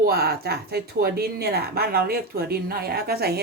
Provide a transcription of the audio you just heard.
วจ้ะใส่ถั่วดินเนี่ยแหละบ้านเราเรียกถั่วดินเนาะยายก็ใส่เห็ด